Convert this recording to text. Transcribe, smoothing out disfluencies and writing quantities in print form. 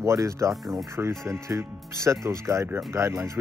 What is doctrinal truth, and to set those guidelines.